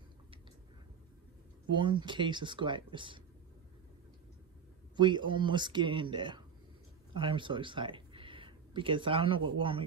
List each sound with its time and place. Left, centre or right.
1.7 s speech: centre
4.9 s speech: centre